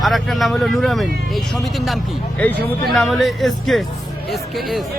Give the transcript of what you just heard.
আর একটার নাম হলো নুরামিন। এই সমিতির নাম কি? এই সমিতির নাম হলো SKS।